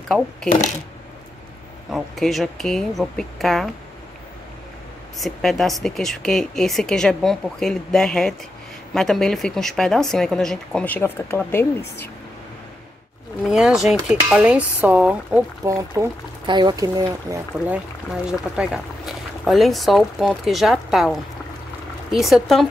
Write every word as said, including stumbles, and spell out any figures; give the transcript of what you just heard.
Picar o queijo. Ó, o queijo aqui, vou picar esse pedaço de queijo, porque esse queijo é bom porque ele derrete, mas também ele fica uns pedacinhos. Aí quando a gente come, chega a ficar aquela delícia. Minha gente, olhem só o ponto. Caiu aqui minha, minha colher, mas deu pra pegar. Olhem só o ponto que já tá, ó. Isso eu tampei.